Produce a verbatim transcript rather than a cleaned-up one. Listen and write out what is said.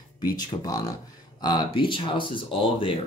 Beach cabana. Uh, beach house is all there.